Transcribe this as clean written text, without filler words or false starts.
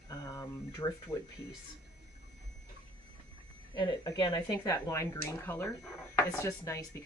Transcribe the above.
driftwood piece. And it, again, I think that lime green color is just nice because